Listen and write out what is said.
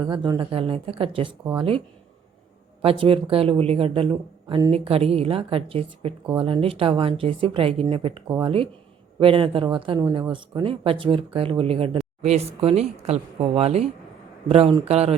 దొండకాయలను అయితే కట్ చేసుకోవాలి. పచ్చిమిరపకాయలు, ఉల్లిగడ్డలు అన్నీ కడిగి ఇలా కట్ చేసి పెట్టుకోవాలండి. స్టవ్ ఆన్ చేసి ఫ్రై గిన్నె పెట్టుకోవాలి. వేడైన తర్వాత నూనె పోసుకొని పచ్చిమిరపకాయలు, ఉల్లిగడ్డలు వేసుకొని కలుపుకోవాలి. Brown colour.